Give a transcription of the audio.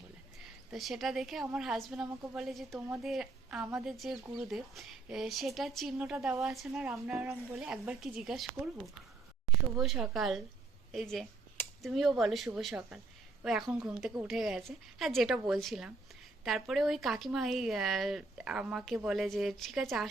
বলে। তো সেটা দেখে আমার হাজব্যান্ড আমাকে বলে যে আমাদের যে গুরুদেব সেটা চিহ্নটা দেওয়া আছে না রামনারায়ণ বলে, একবার কি জিজ্ঞাসা করব? শুভ সকাল। এই যে তুমিও বলো শুভ সকাল। ও এখন ঘুম থেকে উঠে গেছে। হ্যাঁ, যেটা বলছিলাম, তারপরে ওই কাকিমা এই আমাকে বলে যে ঠিক আছে।